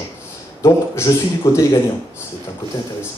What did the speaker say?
Donc, je suis du côté des gagnants. C'est un côté intéressant.